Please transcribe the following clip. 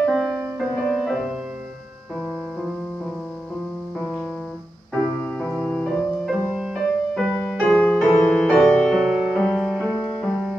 (no speech)